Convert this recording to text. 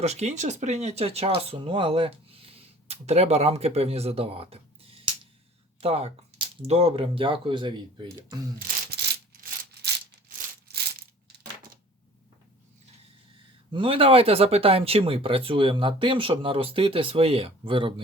Трошки інше сприйняття часу, ну але треба рамки певні задавати. Так, добре, дякую за відповідь. Ну і давайте запитаємо, чи ми працюємо над тим, щоб наростити своє виробництво.